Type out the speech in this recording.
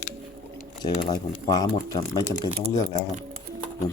เจออะไรผมคว้าหมดครับไม่จำเป็นต้องเลือกแล้วครับ